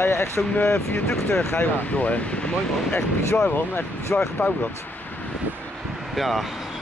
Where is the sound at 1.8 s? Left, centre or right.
Left.